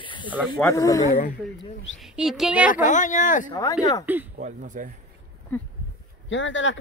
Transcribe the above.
A las 4 tal vez van. ¿Y quién es? Cabañas. Cabañas. ¿Cuál? No sé. ¿Quién es de las